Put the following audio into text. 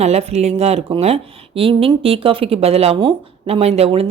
நல்லா ஃபில்லிங்காக இருக்குங்க. Evening tea காஃபிக்கு பதிலாகவும் நம்ம இந்த உளுந்து.